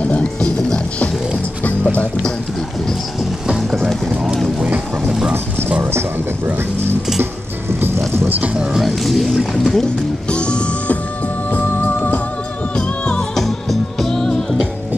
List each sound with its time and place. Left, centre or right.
0.2 s speech: centre
1.6 s music: left
3.5 s music: centre
6.4 s speech: right
8.8 s speech: centre
10.3 s music: left
11.5 s music: left
12.7 s music: centre
13.4 s music: centre